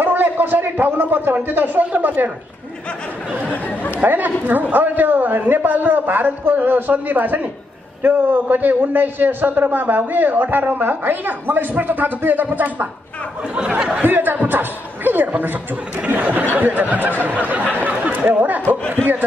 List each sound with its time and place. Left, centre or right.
0.0 s a man's voice: right
3.6 s chatter: left
4.0 s a man's voice: right
13.7 s speech: centre
14.0 s a man's voice: right